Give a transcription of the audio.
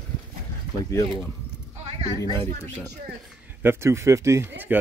Like the other one, 80-90%. F-250, it's got